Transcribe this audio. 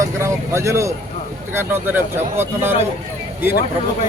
గ్రామ ప్రజలు ముక్తికంఠంతో రేపు చెప్పబోతున్నారు. దీన్ని ప్రభుత్వం.